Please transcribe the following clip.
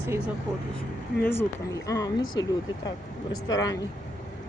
І заходить. Внизу там є. А, внизу люди, так, в ресторані.